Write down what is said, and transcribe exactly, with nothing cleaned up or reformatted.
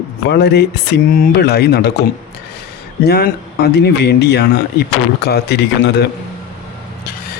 വളരെ സിമ്പിളായി നടക്കും. ഞാൻ അതിനു വേണ്ടിയാണ് ഇപ്പോൾ കാത്തിരിക്കുന്നത്.